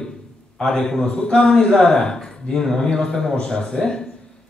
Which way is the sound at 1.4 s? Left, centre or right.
Centre.